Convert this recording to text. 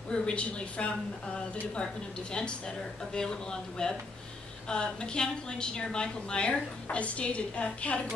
Were originally from the Department of Defense that are available on the web. Mechanical engineer Michael Meyer has stated categorically.